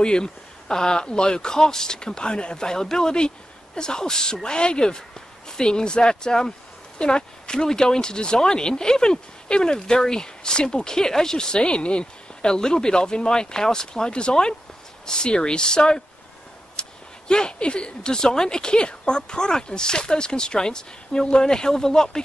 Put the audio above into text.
Volume, low cost, component availability. There's a whole swag of things that, you know, really go into designing, even a very simple kit, as you've seen in a little bit of in my power supply design series. So yeah, design a kit or a product and set those constraints, and you'll learn a hell of a lot.